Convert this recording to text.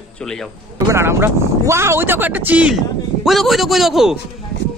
চলে যাবো। আর আমরা, ওয়া, ওই দেখো একটা চিল, ওই দেখো, ওই দেখো, ওই দেখো।